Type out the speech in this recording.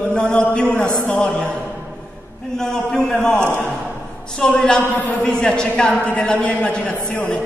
Non ho più una storia, non ho più memoria, solo i lampi improvvisi e accecanti della mia immaginazione.